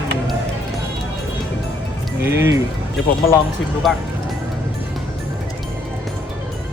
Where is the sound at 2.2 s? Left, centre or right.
Centre.